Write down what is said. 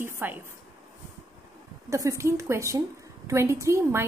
5. The 15th question, 23